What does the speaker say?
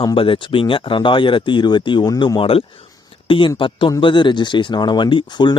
50 ஹெச்பிங்க. 2021 model, TN 19 registration ஆன வண்டி. Full.